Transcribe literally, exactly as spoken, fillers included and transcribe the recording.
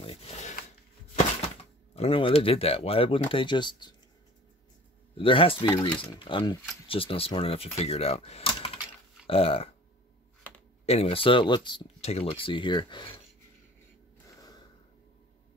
I don't know why they did that. Why wouldn't they just... There has to be a reason. I'm just not smart enough to figure it out. Uh, anyway, so let's take a look-see here.